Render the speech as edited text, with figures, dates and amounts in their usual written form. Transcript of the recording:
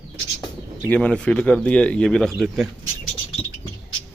ये मैंने फिल कर दिया, ये भी रख देते हैं।